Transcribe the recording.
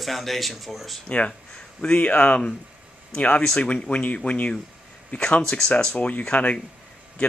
Foundation for us. Yeah. You know, obviously when you become successful, you kind of get